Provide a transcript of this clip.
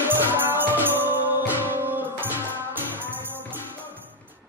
Sahur.